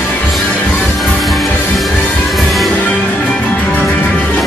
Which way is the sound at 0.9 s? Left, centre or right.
Centre.